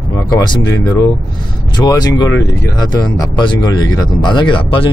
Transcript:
아까 말씀드린 대로 좋아진 거를 얘기를 하든 나빠진 걸 얘기를 하든, 만약에 나빠진